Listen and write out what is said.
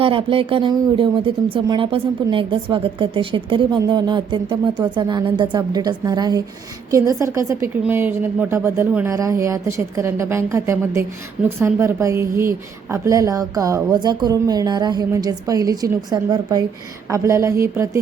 तर आपल्या एका नवीन व्हिडिओमध्ये तुमचं मनापासून पुन्हा एकदा स्वागत करते. शेतकरी बांधवांना अत्यंत महत्त्वाचा आणि आनंदाचा अपडेट असणार आहे. केंद्र सरकारचा पीक विमा योजनेत मोठा बदल होणार आहे. आता शेतकऱ्यांना बँक खात्यामध्ये नुकसान भरपाई ही आपल्याला वजा करून मिळणार आहे. म्हणजेच पहिलीची नुकसान भरपाई आपल्याला ही प्रति